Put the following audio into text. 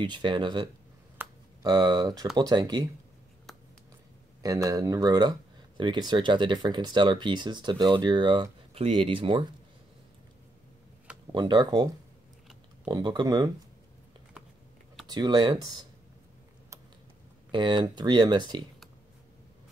Huge fan of it. Triple Tenki, and then Rhoda. So we could search out the different Constellar pieces to build your Pleiades more. One Dark Hole, one Book of Moon, two Lance, and three MST.